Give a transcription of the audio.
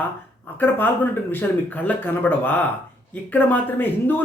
అక్కడ పాల్గొన్నటువంటి విషయాలు మీ కళ్ళకు కనబడవా? ఇక్కడ మాత్రమే హిందువులు.